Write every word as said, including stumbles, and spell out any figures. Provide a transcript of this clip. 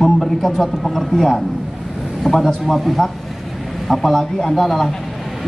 Memberikan suatu pengertian kepada semua pihak, apalagi Anda adalah.